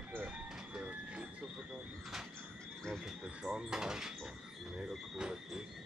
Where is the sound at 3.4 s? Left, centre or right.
Right.